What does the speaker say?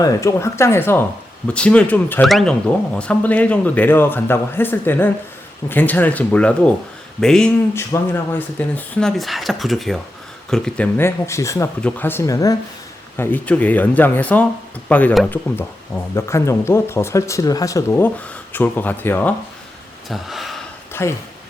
조금 확장해서 뭐 짐을 좀 절반 정도, 3분의 1 정도 내려간다고 했을 때는 좀 괜찮을지 몰라도 메인 주방이라고 했을 때는 수납이 살짝 부족해요. 그렇기 때문에 혹시 수납 부족하시면은 이쪽에 연장해서 붙박이장을 조금 더 몇 칸 정도 더 설치를 하셔도 좋을 것 같아요. 자, 타일.